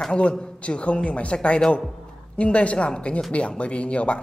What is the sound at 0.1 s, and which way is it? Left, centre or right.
Speech, left.